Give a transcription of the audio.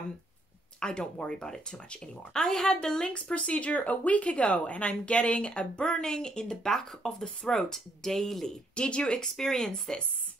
I don't worry about it too much anymore. I had the LINX procedure a week ago and I'm getting a burning in the back of the throat daily. Did you experience this?